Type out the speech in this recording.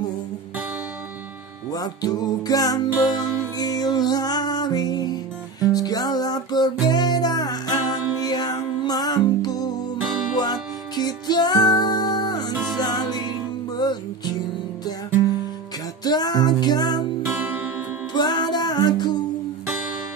Waktu kan mengilhami segala perbedaan yang mampu membuat kita saling mencinta. Katakan kepadaku.